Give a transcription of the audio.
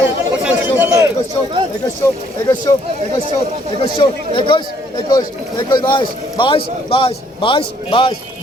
2100, 2100, 2100, 2100, 2100, 21, 21, 21, 22, 22, 22, 22।